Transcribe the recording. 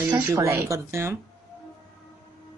YouTube on करते हैं हम।